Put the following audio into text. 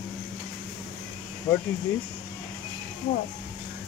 What is this? What?